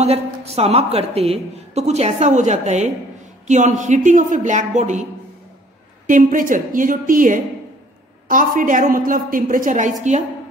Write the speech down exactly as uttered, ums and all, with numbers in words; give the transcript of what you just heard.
अगर sum up करते हैं तो कुछ ऐसा हो जाता है कि on heating of a black body temperature, ये जो टी है, half fade arrow मतलब टेम्परेचर राइज किया।